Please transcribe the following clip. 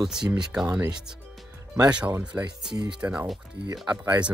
So ziemlich gar nichts. Mal schauen, vielleicht ziehe ich dann auch die Abreise.